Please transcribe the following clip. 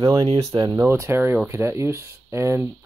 Civilian use than military or cadet use, and